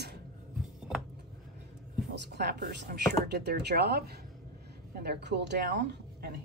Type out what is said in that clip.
Those clappers, I'm sure, did their job, and they're cooled down. And